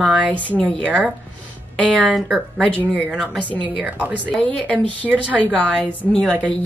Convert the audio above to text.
My senior year, or my junior year, not my senior year, obviously. I am here to tell you guys, me like a